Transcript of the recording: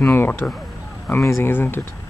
No water. Amazing, isn't it?